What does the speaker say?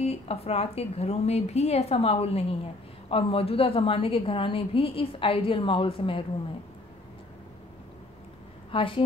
अफराद के घरों में भी ऐसा माहौल नहीं है और मौजूदा ज़माने के घराने भी इस आइडियल माहौल से महरूम हैं। हाशिए।